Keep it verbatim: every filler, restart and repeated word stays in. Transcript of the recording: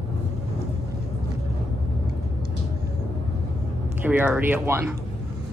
Here we are already at one.